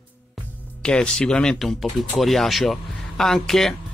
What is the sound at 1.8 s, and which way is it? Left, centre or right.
Speech, centre.